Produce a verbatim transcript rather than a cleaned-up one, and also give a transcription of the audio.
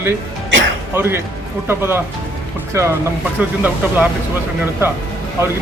ಅವರಿಗೆ ಹುಟ್ಟಹಬ್ಬದ ಪಕ್ಷ ನಮ್ಮ ಪಕ್ಷದಿಂದ ಹುಟ್ಟಹಬ್ಬದ ಹಾರ್ದಿಕ ಶುಭಾಶಯ ನೀಡುತ್ತಾ ಅವ್ರಿಗೆ.